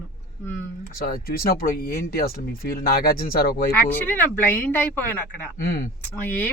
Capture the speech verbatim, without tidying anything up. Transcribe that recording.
మ్మ్. So అది చూసినప్పుడు ఏంటి అసలు మీ ఫీల్? నాగార్జున సార్ ఒకవైపు. యాక్చువల్లీ నా బ్లైండ్ అయిపోయాను అక్కడ. మ్మ్. ఏం.